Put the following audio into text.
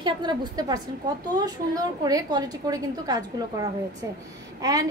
আপনারা বুঝতে পারছেন কত সুন্দর করে কোয়ালিটি করে কিন্তু কাজগুলো করা হয়েছে। অ্যান্ড